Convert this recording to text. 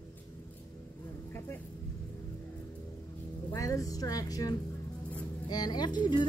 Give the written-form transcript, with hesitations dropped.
I'm gonna cup it. Go by the distraction. And after you do